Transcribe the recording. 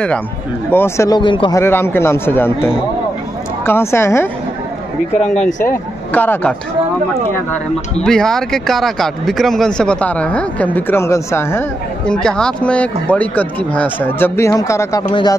राम, बहुत से लोग इनको हरे राम के नाम से जानते हैं। कहाँ से आए हैं? विक्रमगंज से। काराकाट। हाँ, मठिया घर है, मठिया। बिहार के काराकाट विक्रमगंज से बता रहे हैं कि हम विक्रमगंज से आए हैं। इनके हाथ में एक बड़ी कद की भैंस है। जब भी हम काराकाट में जाते